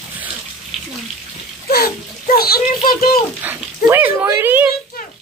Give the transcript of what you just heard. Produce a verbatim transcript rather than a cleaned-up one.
Where's Morty?